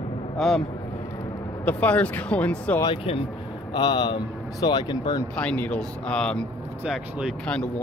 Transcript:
The fire's going so I can burn pine needles. It's actually kind of warm.